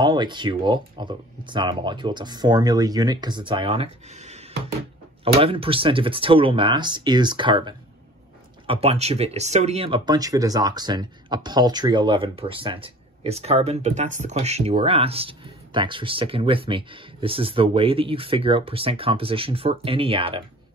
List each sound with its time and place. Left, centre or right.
0.0 s speech: centre